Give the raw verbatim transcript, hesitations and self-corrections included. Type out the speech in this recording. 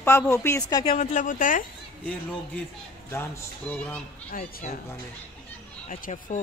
भोपी, इसका क्या मतलब होता है? ये लोकगीत, डांस प्रोग्राम। अच्छा। गाने। अच्छा, फोक।